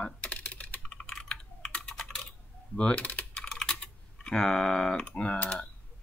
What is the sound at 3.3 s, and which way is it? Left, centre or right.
Typing, centre.